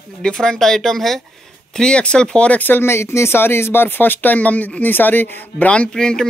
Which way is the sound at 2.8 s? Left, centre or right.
Left.